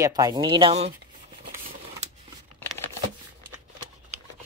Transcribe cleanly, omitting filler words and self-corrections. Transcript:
If I need them.